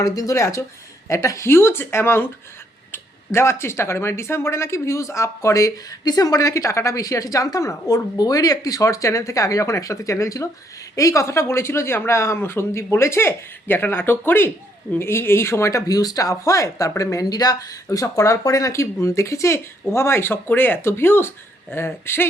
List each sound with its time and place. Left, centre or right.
0.0 s a woman's voice: left
6.1 s a woman's voice: left
15.9 s a woman's voice: left
17.8 s a woman's voice: left